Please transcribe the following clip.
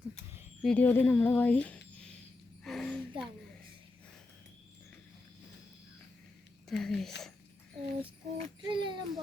വീഡിയോയിൽ നമ്മളെ വഴി ഇതാണ്. സ്കൂട്ടറിലെല്ലാം.